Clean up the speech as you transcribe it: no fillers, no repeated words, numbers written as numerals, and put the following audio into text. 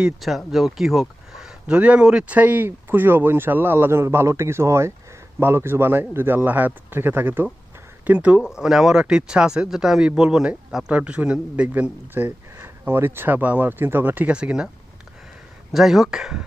ইচ্ছা যে ও কী হোক। যদিও আমি ওর ইচ্ছাই খুশি হব ইনশাল্লাহ, আল্লাহ যেন ভালো একটা কিছু হয়, ভালো কিছু বানায়, যদি আল্লাহ হায়াত রেখে থাকে তো। কিন্তু মানে আমারও একটা ইচ্ছা আছে, যেটা আমি বলবো না, আপনারা একটু শুনেন, দেখবেন যে আমার ইচ্ছা বা আমার চিন্তা ভাবনা ঠিক আছে কিনা। যাই হোক।